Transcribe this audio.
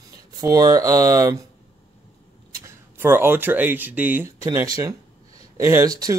for Ultra HD connection. It has two